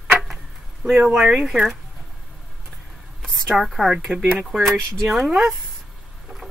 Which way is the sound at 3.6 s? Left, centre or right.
Centre.